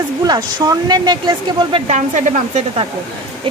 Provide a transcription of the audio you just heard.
গুলা স্বর্ণের নেকলেসকে বলবে ডান সাইডে বাম সাইডে থাকো।